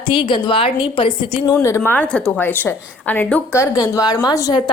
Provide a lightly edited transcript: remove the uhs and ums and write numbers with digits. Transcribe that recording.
થી ગંદવાડની પરિસ્થિતિનું નિર્માણ થતું હોય છે અને ડુક્કર ગંદવાડમાં જ રહેતા.